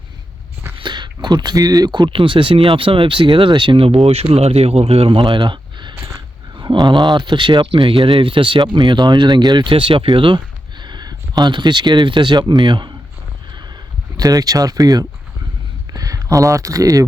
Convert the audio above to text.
Kurtun sesini yapsam hepsi gelir de şimdi boğuşurlar diye korkuyorum halayla. Hala artık şey yapmıyor, geri vites yapmıyor. Daha önceden geri vites yapıyordu. Artık hiç geri vites yapmıyor. Direkt çarpıyor. Hala artık.